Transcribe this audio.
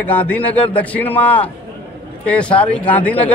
ગાંધીનગર દક્ષિણમાં એ સારી ગાંધીનગર.